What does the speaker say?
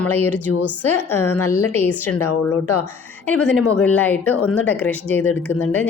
നമ്മളെ ഈ ഒരു ജ്യൂസ് നല്ല ടേസ്റ്റ് ഉണ്ടാവുള്ളൂ കേട്ടോ. ഇനിയിപ്പോൾ ഇതിന്റെ മുകളിലായിട്ട് ഒന്ന് ഡെക്കറേഷൻ ചെയ്തെടുക്കുന്നുണ്ട്.